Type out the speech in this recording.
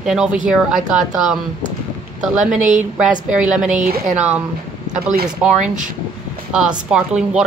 Then over here I got the lemonade, raspberry lemonade, and I believe it's orange sparkling water.